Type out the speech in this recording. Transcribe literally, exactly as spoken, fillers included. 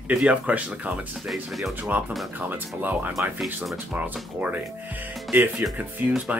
If you have questions or comments in today's video, drop them in the comments below. I might feature them in tomorrow's recording. If you're confused by